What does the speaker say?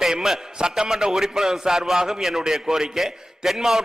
சட்டமன்ற உறுப்பினர் சார்பாகவும் என்னுடைய கோரிக்கை. தென் மாவட்ட.